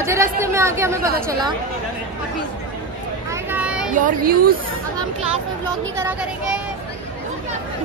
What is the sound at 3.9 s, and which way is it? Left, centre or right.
Speech, right.